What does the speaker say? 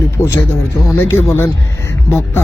পৌঁছে দেওয়ার জন্য। অনেকে বলেন বক্তা।